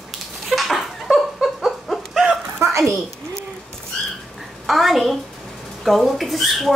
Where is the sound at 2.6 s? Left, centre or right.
Right.